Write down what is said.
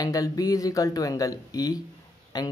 Angle B is equal to angle E, angle